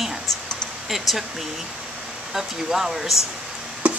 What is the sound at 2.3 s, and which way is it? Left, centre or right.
Speech, centre.